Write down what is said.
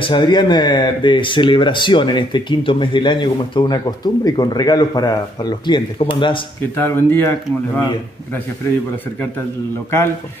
Adrián, de celebración en este quinto mes del año, como es toda una costumbre, y con regalos para los clientes. ¿Cómo andás? ¿Qué tal? Buen día, ¿cómo les va? Día. Gracias, Freddy, por acercarte al local.